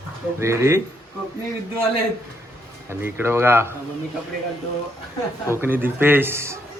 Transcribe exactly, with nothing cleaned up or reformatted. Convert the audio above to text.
Ready. Konkani विद्यू आले. आणि इकडे बघा. मी कपडे घालतो. कोकणी दीपेश.